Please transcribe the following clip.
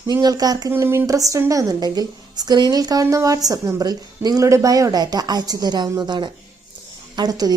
നിങ്ങൾക്കാർക്കെങ്കിലും interest ഉണ്ടെന്നുണ്ടെങ്കിൽ സ്ക്രീനിൽ കാണുന്ന വാട്സപ്പ് നമ്പറിൽ നിങ്ങളുടെ ബയോഡാറ്റ അയച്ചു തരാവുന്നതാണ്. അടുത്തത്.